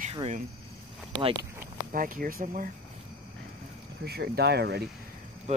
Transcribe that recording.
Mushroom, like, back here somewhere. I'm pretty sure it died already.